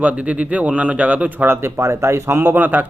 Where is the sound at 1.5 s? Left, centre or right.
Right.